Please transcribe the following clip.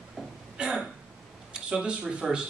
So this refers